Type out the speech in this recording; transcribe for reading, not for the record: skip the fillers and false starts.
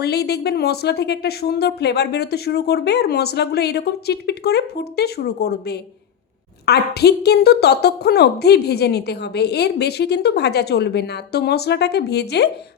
করলেই দেখবেন মশলা থেকে একটা সুন্দর ফ্লেভার বেরোতে শুরু করবে আর মশলাগুলো এরকম চিটপিট করে ফুটতে শুরু করবে। আর ঠিক কিন্তু ততক্ষণ অবধিই ভেজে নিতে হবে, এর বেশি কিন্তু ভাজা চলবে না। তো মশলাটাকে ভেজে